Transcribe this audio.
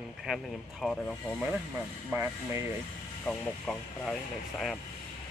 សំខាន់ខ្ញុំថតឲ្យបងប្អូនមើលណាបាទបាតមេអីកង់មុខកង់ក្រោយនៅស្អាត។